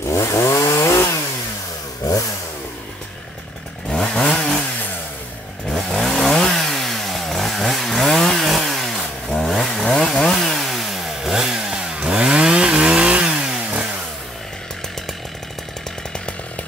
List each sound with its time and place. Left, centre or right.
0.1 s chainsaw: left
3.9 s chainsaw: centre
5.9 s chainsaw: centre; by 13.8 s right